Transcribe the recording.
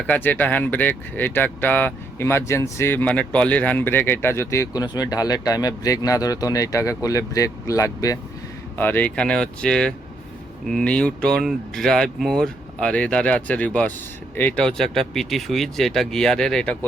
আছে এটা hand brake, এটা একটা ইমার্জেন্সি মানে ট্রলির হ্যান্ড ব্রেক। এটা যদি কোনো সময় ঢালের টাইমে ব্রেক না ধরে তখন এইটাকে করলে ব্রেক লাগবে। আর এইখানে হচ্ছে Newton drive মোড, আর এই ধারে আছে রিভার্স। এইটা হচ্ছে একটা পিটি সুইচ, এটা গিয়ারের, এটা।